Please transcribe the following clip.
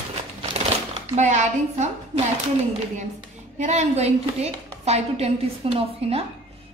by adding some natural ingredients. Here I am going to take 5 to 10 teaspoon of henna.